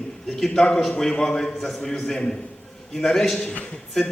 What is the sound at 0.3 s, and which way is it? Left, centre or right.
A man's voice, centre.